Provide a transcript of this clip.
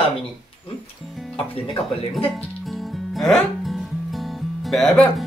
ගාමිණී. අපි දෙන්න කපල් වෙමුද? ඈ? බෑ බෑ.